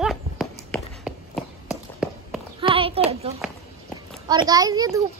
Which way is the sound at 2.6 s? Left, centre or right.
Centre.